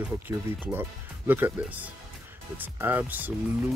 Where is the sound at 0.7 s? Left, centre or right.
Centre.